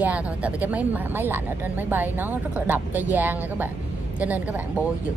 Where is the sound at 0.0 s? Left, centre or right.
Centre.